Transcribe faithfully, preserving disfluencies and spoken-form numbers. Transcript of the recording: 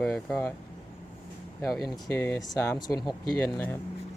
บอร์ก็ แอล เอ็น เค สามศูนย์หก พี เอ็น นะครับ